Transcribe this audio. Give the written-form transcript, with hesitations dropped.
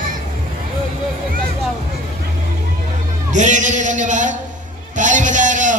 धेरै धेरै धन्यवाद। ताली बजाएर।